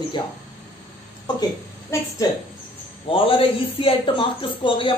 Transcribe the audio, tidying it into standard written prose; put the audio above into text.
Okay, next വളരെ easy ആയിട്ട് mark score ചെയ്യാൻ.